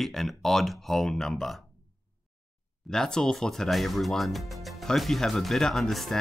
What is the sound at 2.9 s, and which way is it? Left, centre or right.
Speech, centre.